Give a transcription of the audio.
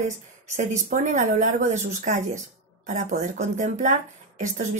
Se disponen a lo largo de sus calles para poder contemplar estos.